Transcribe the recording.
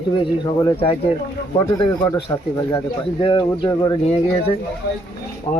প্রতিবেশী সকলে চাইছে কঠোর থেকে কঠোর শাস্তি পায় যাতে পায়। উদ্ধার করে নিয়ে গিয়েছে।